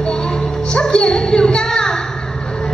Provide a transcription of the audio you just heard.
Sắp về đến Triều Ca.